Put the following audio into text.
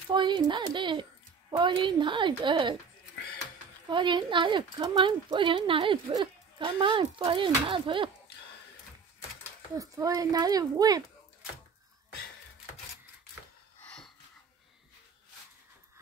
49er, 49er, 49er, come on, 49er, come on, 49er, 49er whip.